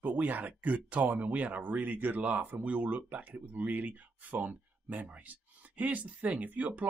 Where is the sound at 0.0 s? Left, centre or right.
Right.